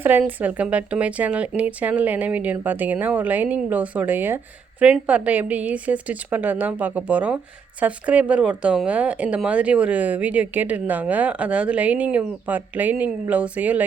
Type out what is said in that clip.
Friends, welcome back to my channel. இன்னைக்கு சேனலில் என்ன வீடியோன்னு பார்த்தீங்கன்னா, ஒரு லைனிங் ப்ளவுஸோடைய ஃப்ரண்ட் பார்ட்டை எப்படி ஈஸியாக ஸ்டிச் பண்ணுறது தான் பார்க்க போகிறோம். சப்ஸ்கிரைபர் ஒருத்தவங்க இந்த மாதிரி ஒரு வீடியோ கேட்டிருந்தாங்க. அதாவது lining part, lining ப்ளவுஸையும்.